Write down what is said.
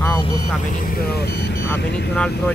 August a venit un alt.